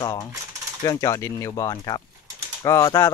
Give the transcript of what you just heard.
2 เครื่องเจาะดินนิวบอร์นครับ ก็ถ้า